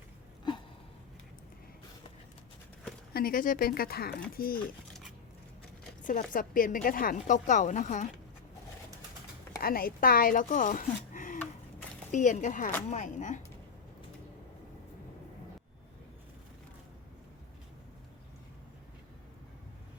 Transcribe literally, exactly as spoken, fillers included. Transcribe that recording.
อันนี้ก็จะเป็นกระถางที่ สลับสับเปลี่ยนเป็นกระถางเก่าๆนะคะ อันไหนตายแล้วก็ เปลี่ยนกระถางใหม่นะ